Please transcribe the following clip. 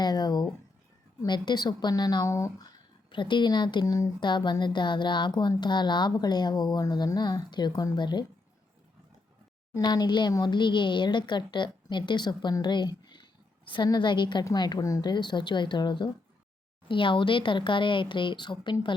ಯಾವ್ಯಾವು, ಮೆಂತ್ಯ ಸೊಪ್ಪನ್ನು ನಾವು ಪ್ರತಿದಿನ ತಿನ್ನುತ್ತಾ ಬಂದದ್ದಾದ್ರೆ ಆಗುವಂತಹ ಲಾಭಗಳು ಯಾವುವು ಅನ್ನೋದನ್ನು ತಿಳ್ಕೊಂಡು ಬರ್ರಿ. ನಾನಿಲ್ಲೇ ಮೊದಲಿಗೆ 2 ಕಟ್ಟು ಮೆಂತ್ಯ ಸೊಪ್ಪನ್ನು ರೀ ಸಣ್ಣದಾಗಿ ಕಟ್ ಮಾಡಿ ಇಟ್ಕೊಂಡ್ರಿ, ಸ್ವಚ್ಛವಾಗಿ ತೊಳೆದು. ಯಾವುದೇ ತರಕಾರಿ ಆಯ್ತು ರೀ, ಸೊಪ್ಪಿನ ಪಲ್ಯ.